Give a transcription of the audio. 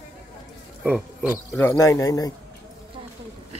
ଓ ଓ ର, ନାଇଁ ନାଇଁ ନାଇଁ।